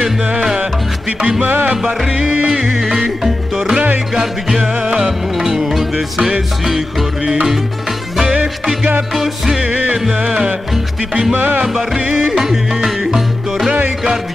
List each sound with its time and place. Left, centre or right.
0.0 s music: right
1.4 s music: right
1.8 s music: centre
2.0 s music: right
2.4 s music: right
4.6 s music: right
5.5 s music: centre
9.1 s music: centre
9.7 s music: right
11.3 s music: right
11.6 s music: centre